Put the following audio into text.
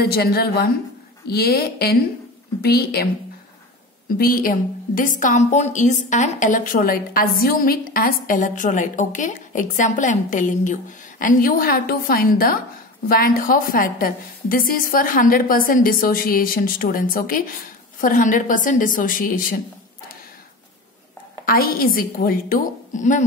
The general one, ANBM. BM. This compound is an electrolyte. Assume it as electrolyte. Okay. Example I am telling you. And you have to find the Van't Hoff factor. This is for 100% dissociation, students. Okay. For 100% dissociation. I is equal to,